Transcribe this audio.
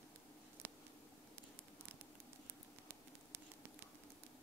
(no speech)